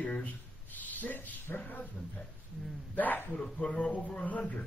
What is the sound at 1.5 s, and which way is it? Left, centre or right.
Speech, left.